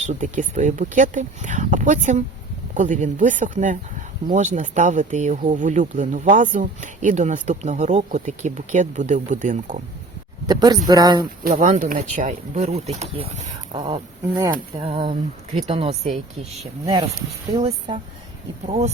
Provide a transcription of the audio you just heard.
Такі свої букети, а потім, коли він висохне, можна ставити його в улюблену вазу, і до наступного року такий букет буде в будинку. Тепер збираю лаванду на чай. Беру такі не квітоноси, які ще не розпустилися, і просто.